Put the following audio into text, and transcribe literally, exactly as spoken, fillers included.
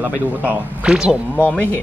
เราไปดูต่อ คือผมมองไม่เห็น